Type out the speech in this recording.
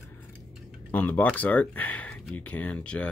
On the box art, you can just